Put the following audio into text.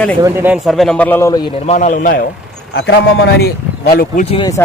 79 survey నంబర్లలో ఈ నిర్మాణాలు ఉన్నాయో అక్రమమని వాళ్ళు కూల్చివేశారు.